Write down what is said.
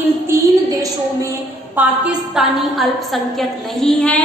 इन तीन देशों में पाकिस्तानी अल्पसंख्यक नहीं है।